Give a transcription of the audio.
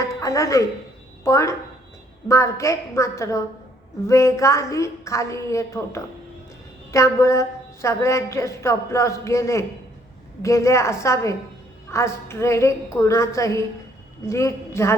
आलं नाही, पण मार्केट मात्र वेगाने खाली येत होतं. त्यामुळं सगळ्यांचे स्टॉपलॉस गेले गेले असावे. आज ट्रेडिंग कोणाचंही नीट झालं.